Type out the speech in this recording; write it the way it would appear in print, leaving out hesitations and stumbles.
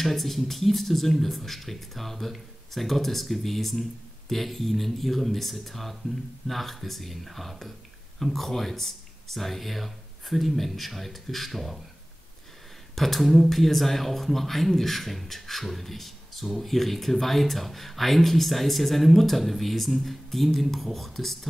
Sich in tiefste Sünde verstrickt habe, sei Gott es gewesen, der ihnen ihre Missetaten nachgesehen habe. Am Kreuz sei er für die Menschheit gestorben. Partenopia sei auch nur eingeschränkt schuldig, so Irekel weiter. Eigentlich sei es ja seine Mutter gewesen, die ihm den Bruch des